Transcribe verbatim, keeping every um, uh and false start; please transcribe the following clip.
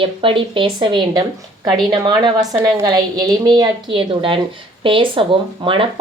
எப்படி பேச வேண்டும், கடினமான வசனங்களை எளிமையாக்கியதுடன் பேசவும் மனப்.